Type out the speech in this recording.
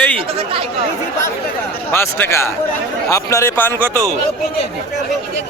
এই 5 টাকা। আপনার এ পান কত?